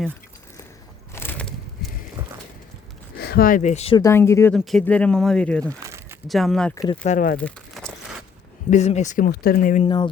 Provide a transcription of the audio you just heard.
Vay be, şuradan giriyordum, kedilere mama veriyordum. Camlar, kırıklar vardı. Bizim eski muhtarın evinin olduğu.